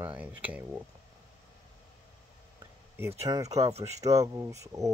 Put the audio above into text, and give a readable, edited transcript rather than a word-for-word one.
Ennis can't whoop him. If Terence Crawford struggles or